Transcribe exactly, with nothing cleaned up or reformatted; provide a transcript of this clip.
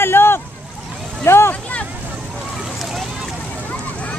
Look! Look!